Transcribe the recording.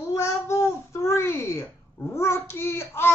Level 3 rookie.